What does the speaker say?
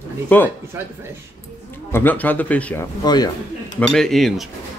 But you tried the fish? I've not tried the fish yet. Oh yeah, my mate Ian's.